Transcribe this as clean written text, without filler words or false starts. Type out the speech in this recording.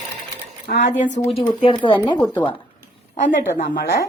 ആദ്യം സൂചി കുത്തിയെടുത്ത് തന്നെ കുത്തുക. എന്നിട്ട് നമ്മൾ